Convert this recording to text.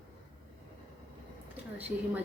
तर अशी ही माझी.